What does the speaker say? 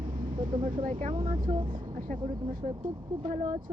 তো তোমরা সবাই কেমন আছো? আশা করি তোমরা সবাই খুব খুব ভালো আছো।